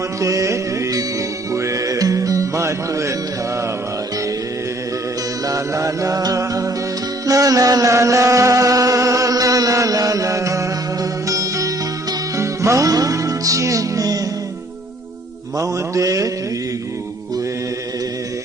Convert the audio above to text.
တဲ့တွေကိုကွယ်မတွေ့ထားပါလေလာလာလာလာလာလာလာလာလာလာလာမောင်ချစ်နဲ့မောင်တဲ့တွေကိုကွယ်။